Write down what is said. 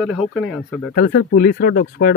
How can I answer that? ତାହେଲେ sir, ପୁଲିସର dog squad.